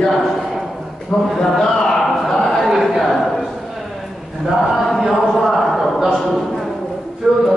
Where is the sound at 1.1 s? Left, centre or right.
Centre.